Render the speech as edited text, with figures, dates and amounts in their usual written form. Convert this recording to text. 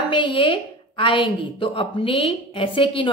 में ये आएंगी। तो अपनी ऐसे की।